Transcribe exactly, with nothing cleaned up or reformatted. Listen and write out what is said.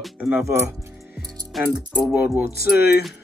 Another and World War Two.